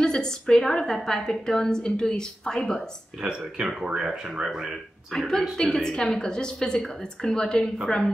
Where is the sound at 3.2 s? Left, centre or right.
Centre.